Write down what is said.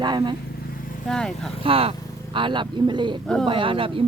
ได้ไหม ได้ค่ะ ค่ะ อาหรับอิมิเรตส์ดูไบอาหรับอิ